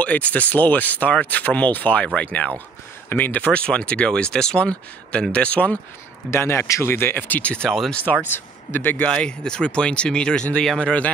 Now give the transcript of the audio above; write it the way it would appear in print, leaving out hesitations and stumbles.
It's the slowest start from all five right now. I mean, the first one to go is this one, then this one, then actually the FT2000 starts, the big guy, the 3.2 meters in diameter.